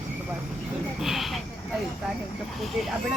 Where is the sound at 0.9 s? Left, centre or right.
Centre.